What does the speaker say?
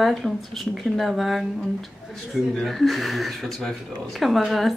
Verzweiflung zwischen Kinderwagen und Stimmt, ja. Sieht wirklich verzweifelt aus. Kameras.